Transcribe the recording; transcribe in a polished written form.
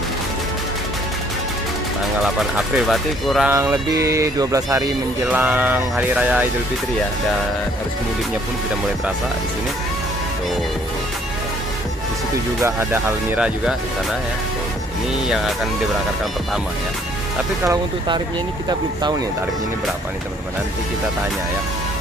Tanggal 8 April berarti kurang lebih 12 hari menjelang Hari Raya Idul Fitri ya. Dan arus mudiknya pun sudah mulai terasa di sini. Tuh. Di situ juga ada Almira juga di sana ya. Tuh, ini yang akan diberangkatkan pertama ya. Tapi kalau untuk tarifnya ini kita belum tahu nih tarifnya ini berapa nih teman-teman. Nanti kita tanya ya.